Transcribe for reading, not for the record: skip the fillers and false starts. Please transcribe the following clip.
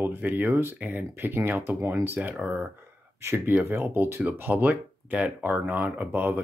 Old videos and picking out the ones that should be available to the public that are not above a